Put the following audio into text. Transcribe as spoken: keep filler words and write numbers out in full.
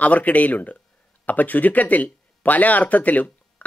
അവർക്കിടയിലുണ്ട്. അപ്പോൾ ചുരുക്കത്തിൽ പല അർത്ഥത്തിലും.